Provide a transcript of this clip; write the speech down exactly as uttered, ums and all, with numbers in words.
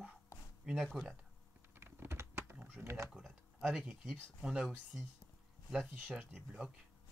Une accolade. Donc je mets l'accolade. Avec Eclipse, on a aussi l'affichage des blocs.